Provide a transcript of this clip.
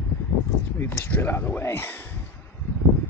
Let's move this drill out of the way.